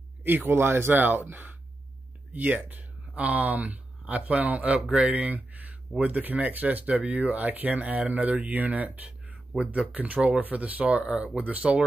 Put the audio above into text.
Equalize out yet. I plan on upgrading with the Conext SW. I can add another unit with the controller for the with the solar.